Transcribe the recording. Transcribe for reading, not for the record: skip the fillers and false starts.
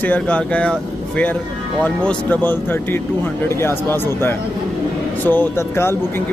Share car का fare almost double 3200 के आसपास होता है। सो तत्काल बुकिंग की।